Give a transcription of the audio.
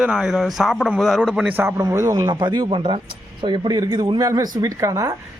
நான் இதை சாப்பிடும்போது, அறுவடை பண்ணி சாப்பிடும்போது உங்களுக்கு நான் பதிவு பண்ணுறேன். ஸோ எப்படி இருக்குது, இது உண்மையாலுமே ஸ்வீட் கார்னா.